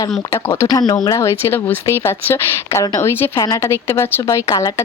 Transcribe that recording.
আর মুখটা কতটা নোংরা হয়েছিল বুঝতেই পারছো, কারণ ওই যে ফেনাটা দেখতে পাচ্ছ বা ওই কালারটা।